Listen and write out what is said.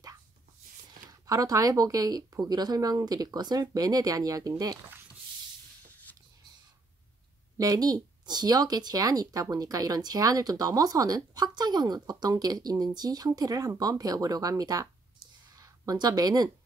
바로 다음에 보기로 설명드릴 것은 랜에 대한 이야기인데, 랜이 지역에 제한이 있다 보니까 이런 제한을 좀 넘어서는 확장형은 어떤 게 있는지 형태를 한번 배워보려고 합니다. 먼저 MAN은